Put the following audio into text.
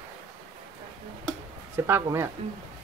Xếp bác của mẹ. Ừ.